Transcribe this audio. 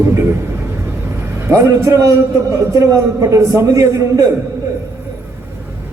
അതിന് ഉത്തരവാദിത്തപ്പെട്ട ഒരു സമിതി അതിനുണ്ട്.